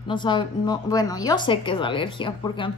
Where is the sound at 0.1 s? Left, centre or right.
Centre.